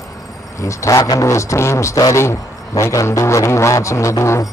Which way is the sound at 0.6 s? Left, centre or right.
Left.